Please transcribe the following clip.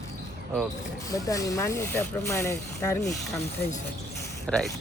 Okay. બધાની માન્યતા પ્રમાણે ધાર્મિક કામ થઈ શકે. રાઈટ.